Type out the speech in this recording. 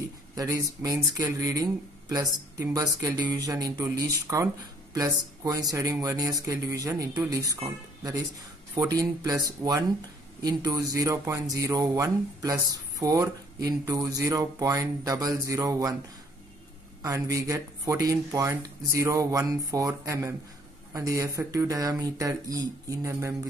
That is main scale reading plus timber scale division into least count plus coinciding vernier scale division into least count. That is 14 plus 1 into 0.01 plus 4 into 0.001, and we get 14.014 mm. And the effective diameter E in mm.